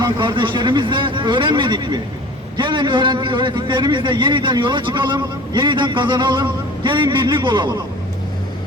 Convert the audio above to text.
Kardeşlerimizle öğrenmedik mi? Gelin öğrettiklerimizle yeniden yola çıkalım, yeniden kazanalım, gelin birlik olalım.